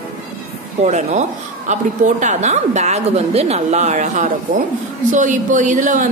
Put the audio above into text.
போடணும். அப்படி போட்டால் தான் பேக் வந்து நல்லா அழகாக இருக்கும். ஸோ இப்போ இதில்.